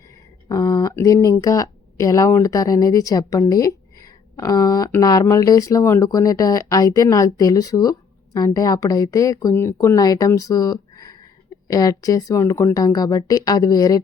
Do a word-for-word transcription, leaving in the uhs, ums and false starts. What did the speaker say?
దీన్ని ఇంకా ఎలా వండుతారనేది చెప్పండి. నార్మల్ డేస్లో వండుకునేట అయితే నాకు తెలుసు, అంటే అప్పుడైతే కొన్ని కొన్ని ఐటమ్స్ యాడ్ చేసి వండుకుంటాం కాబట్టి అది వేరే.